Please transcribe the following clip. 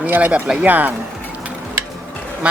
มีอะไรแบบหลายอย่าง